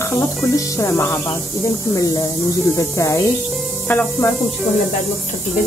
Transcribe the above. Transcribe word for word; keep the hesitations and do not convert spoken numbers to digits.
نخلط كلش مع بعض. إذا نكمل نوجد البيض تاعي. Alors كما راكم تشوفوا هنا بعد ما كسرت البيض.